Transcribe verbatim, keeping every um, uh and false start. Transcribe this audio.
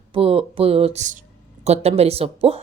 ಪು ಪು ಕೊತ್ತಂಬರಿ ಸೊಪ್ಪು.